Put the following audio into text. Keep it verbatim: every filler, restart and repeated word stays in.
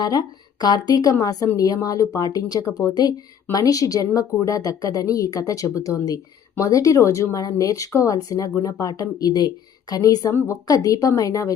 కార్తీక మాసం నియమాలు పాటించకపోతే మనిషి జన్మ కూడా దక్కదని ఈ కథ చెబుతోంది. మొదటి రోజు మనం నేర్చుకోవాల్సిన గుణపాఠం ఇదే. కనీసం ఒక్క దీపమైనా.